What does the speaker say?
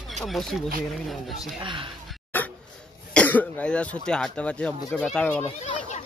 বসি বসি এখানে কিছু বসি। গাইজ, আর সত্যি হাঁটতে পারছি না, বুকে ব্যথা হয়ে গেল।